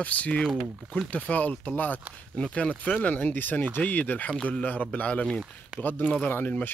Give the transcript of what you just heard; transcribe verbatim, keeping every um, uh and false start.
نفسي وبكل تفاؤل طلعت انه كانت فعلا عندي سنة جيدة الحمد لله رب العالمين، بغض النظر عن المشاكل.